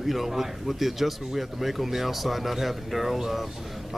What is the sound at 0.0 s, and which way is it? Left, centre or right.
A man's voice, centre.